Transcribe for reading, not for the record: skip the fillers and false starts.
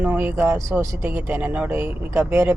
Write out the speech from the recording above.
ಈಗ ಸೋಸಿ ತೆಗಿತೇನೆ ನೋಡಿ. ಈಗ ಬೇರೆ.